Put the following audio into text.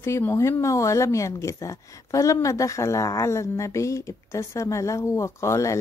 في مهمة ولم ينجزها، فلما دخل على النبي ابتسم له وقال: